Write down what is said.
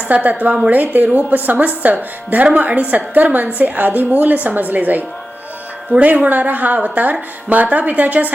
तत्वामुळे ते रूप समस्त धर्म आणि सत्कर्मांचे आदिमूल समजले जाईल. पुढे होणारा हा अवतार मातापित्याच्या.